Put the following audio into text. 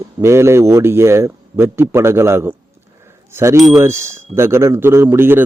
மேலே ஓடிய வெற்றி படங்களாகும். சரி வியூவர்ஸ், இந்த கடன் துடன் முடிகிறது.